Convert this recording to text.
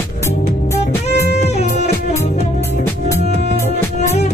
(no speech)